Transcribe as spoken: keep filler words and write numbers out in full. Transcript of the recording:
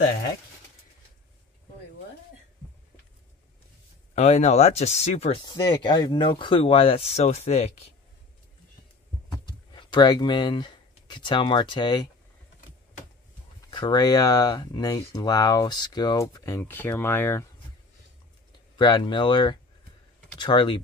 The heck? Wait, what? Oh, no, that's just super thick. I have no clue why that's so thick. Bregman, Ketel Marte, Correa, Nate Lau, Scope, and Kiermaier, Brad Miller, Charlie.